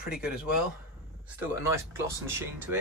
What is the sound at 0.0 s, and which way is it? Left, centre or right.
Speech, centre.